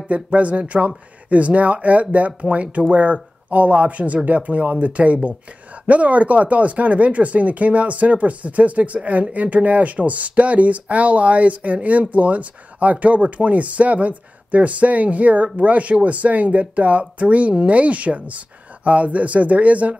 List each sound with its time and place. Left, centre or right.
0.1 s speech: right